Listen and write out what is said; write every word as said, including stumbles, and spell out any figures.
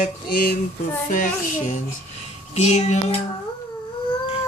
Imperfections. Give your.